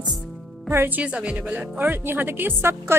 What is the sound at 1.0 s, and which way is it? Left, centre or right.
Speech, right.